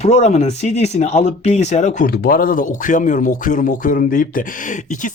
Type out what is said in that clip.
Programının CD'sini alıp bilgisayara kurdu. Bu arada da okuyamıyorum, okuyorum, okuyorum deyip de 2